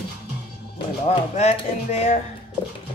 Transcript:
Put all that in there.